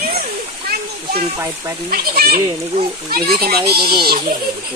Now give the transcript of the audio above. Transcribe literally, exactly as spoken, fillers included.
Sing pahit-pahit ini. Nggih, niku niku sing pahit niku.